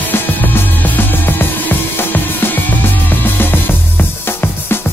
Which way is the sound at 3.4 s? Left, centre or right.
Left.